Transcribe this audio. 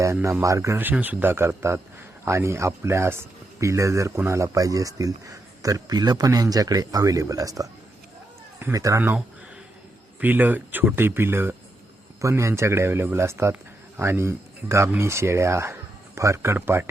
यांना मार्गदर्शनसुद्धा करतात आणि आपल्यास पिलं जर कुणाला पाहिजे असतील तर पिलं पण यांच्याकडे अवेलेबल असतात. मित्रांनो, पिलं, छोटे पिलं पण यांच्याकडे अवेलेबल असतात आणि गाभणी शेळ्या, फरकड पाठी.